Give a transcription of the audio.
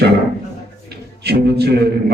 চালান। সে হচ্ছে।